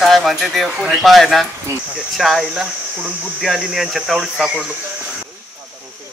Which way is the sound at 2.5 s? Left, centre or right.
Centre.